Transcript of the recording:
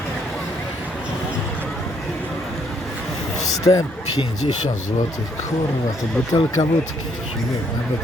Wstęp 50 zł, kurwa, to butelka wódki. Nawet.